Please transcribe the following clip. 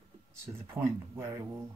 to the point where it will